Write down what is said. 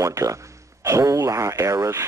Want to hold our errors.